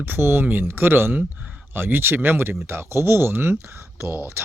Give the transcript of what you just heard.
품인 그런 위치 매물입니다. 그 부분 또.